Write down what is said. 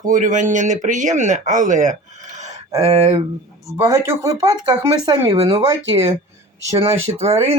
Захворювання неприємне, але в багатьох випадках ми самі винуваті, що наші тварини.